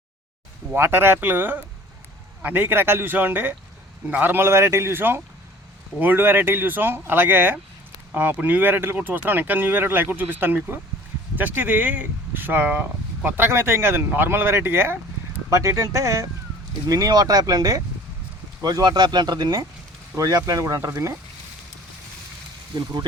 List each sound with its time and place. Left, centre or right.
0.7 s speech: right
16.9 s speech: right
22.7 s speech: right